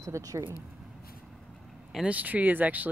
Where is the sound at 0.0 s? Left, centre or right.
Right.